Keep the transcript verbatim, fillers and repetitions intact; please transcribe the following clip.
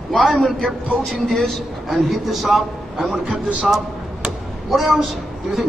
Why I'm going to keep poaching this and heat this up? I'm going to cut this up. What else do you think?